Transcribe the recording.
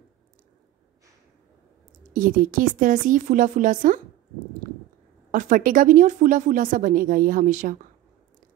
ये देखिए इस तरह से ये फूला फूला सा, और फटेगा भी नहीं और फूला फूला सा बनेगा ये हमेशा।